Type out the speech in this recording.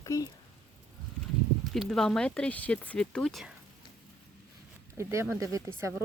Під 2 метри ще цвітуть. Йдемо дивитися.